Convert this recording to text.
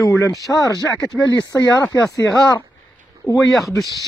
الأولى مشى رجع، كتبان لي السيارة فيها صغار، هو ياخذ.